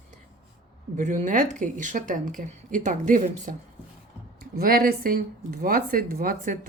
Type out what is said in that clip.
Брюнетки і шатенки. І так, дивимося. Вересень 2023.